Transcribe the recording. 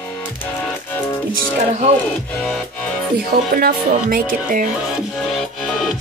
We just gotta hope. If we hope enough, we'll make it there.